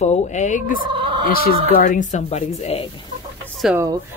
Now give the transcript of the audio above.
Faux eggs, and she's guarding somebody's egg. So.